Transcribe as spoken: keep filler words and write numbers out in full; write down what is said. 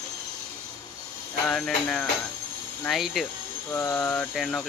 నిన్న night ten ఓ.